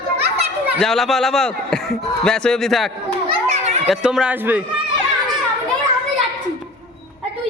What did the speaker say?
যাও, লাফাও লাফাও, ব্যাস ওই অবধি থাক। তোমরা আসবে। আমি যাচ্ছি। তুই।